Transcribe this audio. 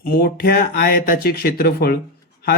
मोठ्या आयताचे क्षेत्रफळ हा.